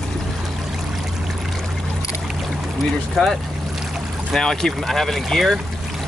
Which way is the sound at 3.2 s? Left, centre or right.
Centre.